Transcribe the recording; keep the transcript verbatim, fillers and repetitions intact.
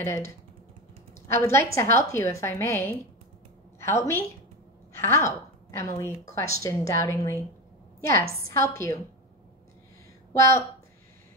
I would like to help you if I may. Help me? How? Emily questioned doubtingly. Yes, help you. Well,